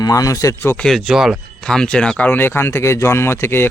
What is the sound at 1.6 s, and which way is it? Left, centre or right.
Speech, centre.